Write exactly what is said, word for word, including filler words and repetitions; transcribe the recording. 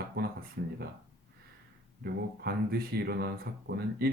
작거나 같습니다. 그리고 반드시 일어나는 사건은 일.